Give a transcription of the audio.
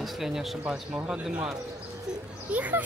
Если я не ошибаюсь, Малград де Мар.